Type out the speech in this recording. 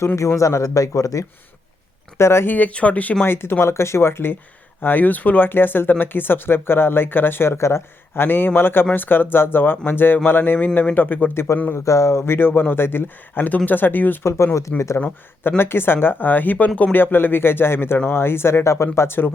घेऊन जाणार आहेत बाईकवरती. तर ही एक छोटीशी माहिती तुम्हाला कशी वाटली, युजफुल वाटली असेल तर नक्की सबस्क्राईब करा, लाईक करा, शेअर करा आणि मला कमेंट्स करत जात जावा, म्हणजे मला नवीन नवीन टॉपिकवरती पण व्हिडिओ बनवता येतील आणि तुमच्यासाठी युजफुल पण होतील मित्रांनो. तर नक्की सांगा. ही पण कोंबडी आपल्याला विकायची आहे मित्रांनो. हिचा रेट आपण 500 रुपये.